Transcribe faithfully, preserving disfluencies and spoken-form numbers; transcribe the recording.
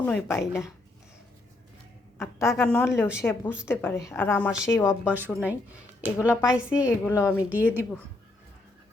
কখনোই পাই না। আর টাকা নড়লেও সে বুঝতে পারে, আর আমার সেই অভ্যাসও নাই। এগুলো পাইছি, এগুলো আমি দিয়ে দিব।